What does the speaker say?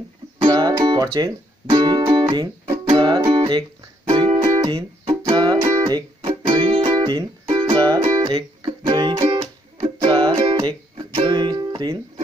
4, chord change, 2 3 4 1 2 3 4 1 2 3 4 1 2 4 1 2 3।